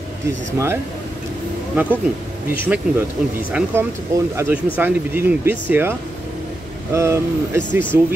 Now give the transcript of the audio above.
Dieses Mal. Mal gucken, wie es schmecken wird und wie es ankommt. Und also ich muss sagen, die Bedienung bisher ist nicht so, wie